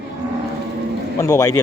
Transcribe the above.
มันบ่ไหวเดี